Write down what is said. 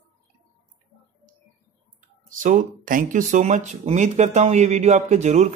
So thank you so much. उम्मीद करता हूँ ये वीडियो आपके ज़रूर।